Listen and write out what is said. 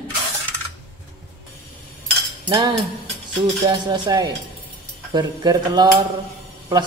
Nah, sudah selesai burger telur plus.